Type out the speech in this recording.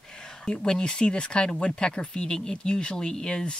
When you see this kind of woodpecker feeding, it usually is